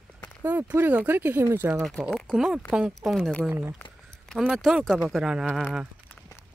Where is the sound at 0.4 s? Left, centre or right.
Right.